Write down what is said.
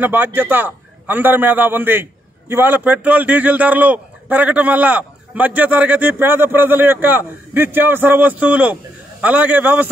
బాధ్యత అందరి మీద ఉంది. ఇవాళ పెట్రోల్ డీజిల్ ధరలు పెరగటం వల్ల మధ్య తరగతి పేద ప్రజల యొక్క నిత్యావసర వస్తువులు, అలాగే వ్యవసాయ.